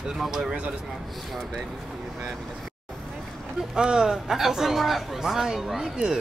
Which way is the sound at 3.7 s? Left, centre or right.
Centre.